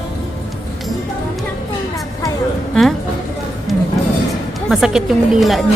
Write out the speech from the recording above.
Ha? Masakit yung dila niya.